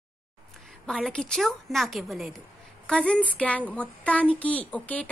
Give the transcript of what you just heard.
వాళ్ళకిచ్చావు, నాకివ్వలేదు. Cousins gang మొత్తానికి ఒకే.